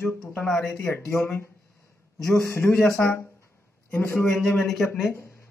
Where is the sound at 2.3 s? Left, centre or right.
Left.